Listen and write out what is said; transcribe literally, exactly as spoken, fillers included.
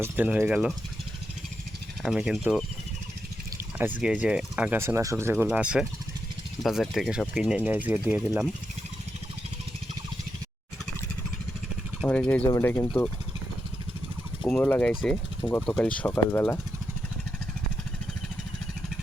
পাঁচ দিন হয়ে গেল। আমি কিন্তু আজকে এই যে আগাছানাশক যেগুলো আছে বাজার থেকে সব কিনে এনে আজকে দিয়ে দিলাম। আমার এই যে জমিটা কিন্তু কুমড়ো লাগাইছি গতকাল সকালবেলা।